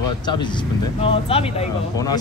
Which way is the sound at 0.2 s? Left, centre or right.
Centre.